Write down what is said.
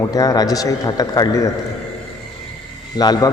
मोठ्या राजेशाही थाटात काढली जाते. लालबाग.